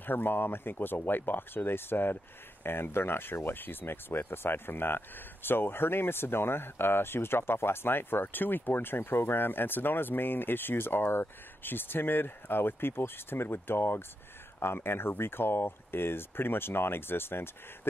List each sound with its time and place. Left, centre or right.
0.0 s speech: left